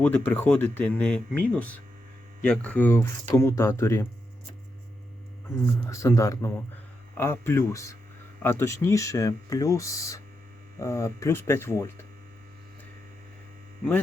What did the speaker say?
Буде приходити не мінус, як в комутаторі стандартному, а плюс. А точніше, плюс 5 вольт.